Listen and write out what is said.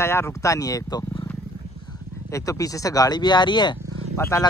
यार रुकता नहीं है। एक तो पीछे से गाड़ी भी आ रही है, पता लग।